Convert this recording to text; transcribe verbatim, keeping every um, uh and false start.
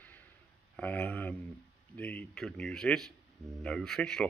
Um, the good news is no fish loss.